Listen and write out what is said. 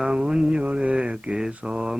문열애께서.